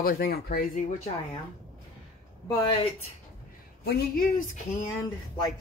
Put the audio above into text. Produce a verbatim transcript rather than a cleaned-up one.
Probably think I'm crazy, which I am. But when you use canned, like